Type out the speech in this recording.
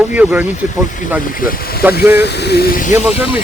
Mówi o granicy Polski na Wiśle. Także nie możemy.